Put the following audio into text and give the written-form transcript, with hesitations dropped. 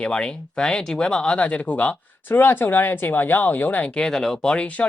ခဲ့ပါတယ်။ဗန်ရဲ့ဒီပွဲမှာအားသာချက်တစ်ခုကစရချုပ်ထားတဲ့အချိန်မှာရအောင်ရုန်းနိုင်ခဲ့သလို body shot။